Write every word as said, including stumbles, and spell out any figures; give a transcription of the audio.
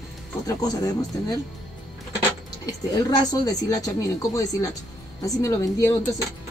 Otra cosa, debemos tener este, el raso deshilacha. Miren cómo deshilacha. Así me lo vendieron. Entonces,